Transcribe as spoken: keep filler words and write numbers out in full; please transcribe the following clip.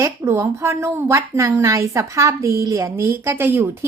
ล็กหลวงพ่อนุ่มวัดนางในสภาพดีเหรียญนี้ก็จะอยู่ที่